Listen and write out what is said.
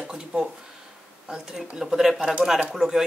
Ecco, tipo, altri, lo potrei paragonare a quello che ho.